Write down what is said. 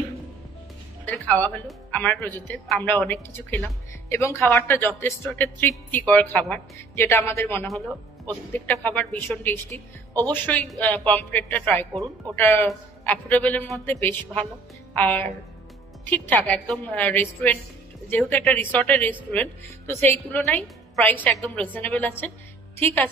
খাওয়া হলো আমার রজতের, আমরা অনেক কিছু খেলাম এবং খাবারটা যথেষ্ট একটা তৃপ্তিকর খাবার, যেটা আমাদের মনে হলো প্রত্যেকটা খাবার ভীষণ টেস্টি। অবশ্যই পমফ্রেটটা ট্রাই করুন, ওটা অ্যাফোর্ডেবলের মধ্যে বেশ ভালো আর ঠিকঠাক একদম। রেস্টুরেন্ট যেহেতু একটা রিসর্টের রেস্টুরেন্ট, তো সেই তুলনায় প্রাইস একদম রিজনেবল আছে, ঠিক আছে।